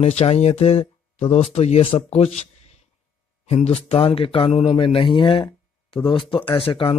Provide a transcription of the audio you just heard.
चाहिए थे। तो दोस्तों ये सब कुछ हिंदुस्तान के कानूनों में नहीं है। तो दोस्तों ऐसे कानून।